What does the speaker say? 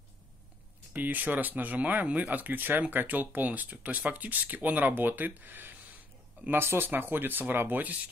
И еще раз нажимаем, мы отключаем котел полностью. То есть фактически он работает. Насос находится в работе.